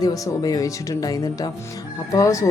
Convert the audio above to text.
ദിവസം ഉപയോഗിച്ചിട്ടുണ്ടായിരുന്നു കേട്ടോ. അപ്പോൾ.